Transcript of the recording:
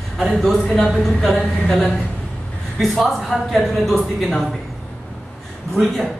अरे दोस्त के नाम पे तू कलंक है, कलंक। विश्वासघात किया तूने दोस्ती के नाम पे। भूल गया?